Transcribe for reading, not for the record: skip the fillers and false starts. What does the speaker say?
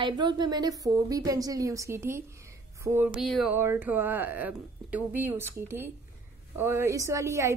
Eyebrows में मैंने 4B pencil use की थी, 4B और थोड़ा 2B use की थी। और इस वाली।